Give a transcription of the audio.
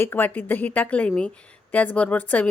एक वाटी दही टाकलं आहे मी, त्याचबरोबर चवी.